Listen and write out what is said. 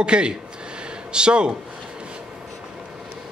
Okay, so.